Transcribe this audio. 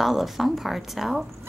All the foam parts out.